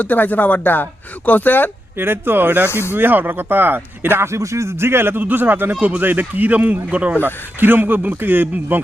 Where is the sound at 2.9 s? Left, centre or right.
Right.